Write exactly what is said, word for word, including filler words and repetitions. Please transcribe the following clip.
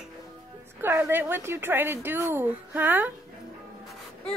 Scarlett, what you trying to do? Huh?